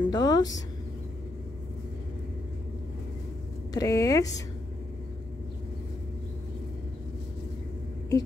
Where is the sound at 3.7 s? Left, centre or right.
Centre.